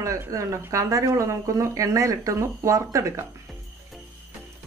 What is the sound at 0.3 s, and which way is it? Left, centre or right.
A woman's voice, right.